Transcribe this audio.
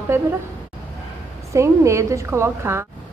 Pálpebra, sem medo de colocar.